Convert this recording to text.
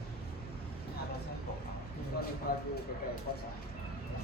ตอนนี้พักอยู่ใกล้ๆก่อสร้าง